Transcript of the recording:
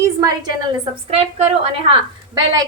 Please મારી ચેનલને subscribe કરો અને હા, બેલ.